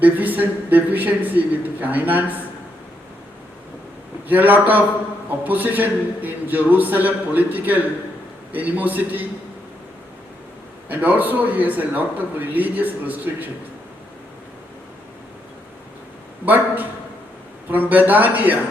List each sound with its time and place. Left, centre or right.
0.0 s a man's voice: right
4.3 s a man's voice: right
10.8 s a man's voice: right
17.7 s a man's voice: right